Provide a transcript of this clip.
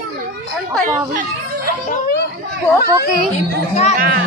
Apa wi? Apa ki?